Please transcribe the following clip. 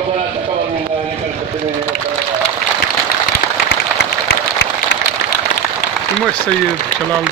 ربنا تقبل منا انك انت السميع العليم۔ یِم ٲسۍ سید جلال۔